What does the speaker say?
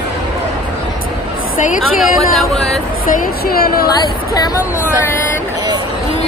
Say your channel. I don't know what that was. Say your channel. Lights, camera, Lauren.